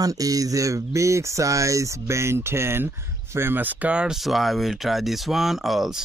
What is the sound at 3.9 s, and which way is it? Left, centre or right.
Speech, centre.